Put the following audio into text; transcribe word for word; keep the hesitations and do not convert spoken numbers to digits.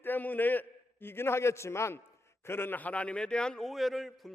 때문에이긴 하겠지만 그는 하나님에 대한 오해를